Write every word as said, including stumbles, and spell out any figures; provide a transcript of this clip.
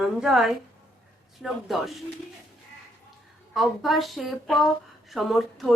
ধনঞ্জয়। শ্লোক দশ। অভ্যাসেপ সমর্থ।